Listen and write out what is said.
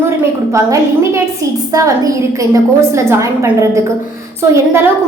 முன்னுரிமை கொடுப்பாங்க. Limited seeds தான் வந்து இருக்குது இந்த கோர்ஸில் ஜாயின் பண்ணுறதுக்கு. ஸோ எந்த அளவுக்கு